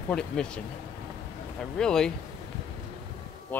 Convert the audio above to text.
Important mission. I really want.